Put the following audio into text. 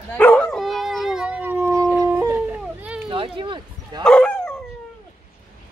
Dođi, Max, dođi.